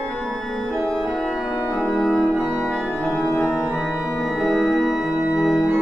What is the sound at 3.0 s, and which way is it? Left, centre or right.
Organ, left.